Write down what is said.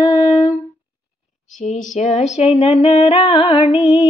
ಶೇಷಶಯನನ ರಾಣಿ.